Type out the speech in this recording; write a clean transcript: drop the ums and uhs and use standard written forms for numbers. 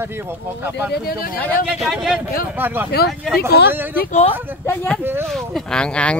ทีผมขอกลับบ้านครึ่งชั่วโมง เดี๋ยว บ้านก่อน เดี๋ยวพี่โก้พี่โก้ใจเย็น อ่างอ่าง